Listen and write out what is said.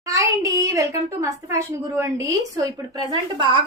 Hi అండి, welcome to Mast fashion గురు అండి. So ఇప్పుడు ప్రజెంట్ బాగా